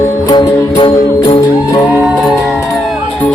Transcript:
(no speech)